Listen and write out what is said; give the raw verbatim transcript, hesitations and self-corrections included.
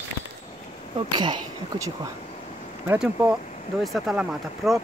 Ok, eccoci qua. Guardate un po' dove è stata allamata, proprio.